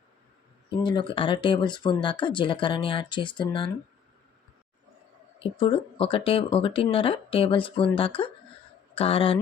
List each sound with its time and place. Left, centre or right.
0.8 s speech: centre
5.4 s speech: left